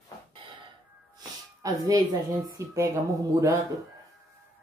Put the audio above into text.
Às vezes a gente se pega murmurando.